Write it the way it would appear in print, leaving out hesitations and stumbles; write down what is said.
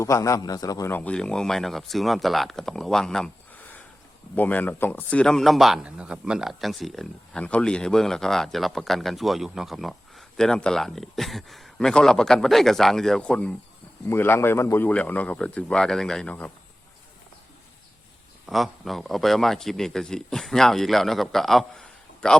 ฟังนำนะสำหรับพี่น้องผู้ที่เลี้ยงวัวใหม่นะครับซื้อน้ำตลาดก็ต้องระวังนำ บ่แม่นว่าต้องซื้อน้ำบ้านนะครับมันอาจจังสิอันหันเขารีดให้เบิ่งแล้วเขาอาจจะรับประกันกันชั่วอยู่เนาะครับเนาะแต่น้ำตลาดนี่ แม่นเขารับประกันบ่ได้ก็สร้างเดียวคนมือล้างไปมันบ่อยู่แล้วเนาะครับแล้วสิว่ากันจังไดเนาะครับ เอาเนาะเอาไปเอามาคลิปนี้ก็สิ ยาวอีกแล้วเนาะครับก็เอา